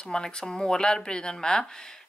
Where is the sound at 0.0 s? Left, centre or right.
Left.